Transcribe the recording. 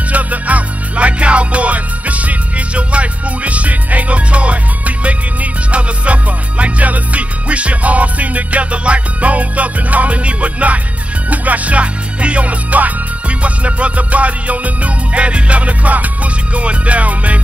Each other out like cowboys. This shit is your life, fool. This shit ain't no toy. We making each other suffer like jealousy. We should all sing together like Bone Thugs and Harmony, but not. Who got shot? He on the spot. We watching that brother body on the news at 11 o'clock. Bullshit going down, man.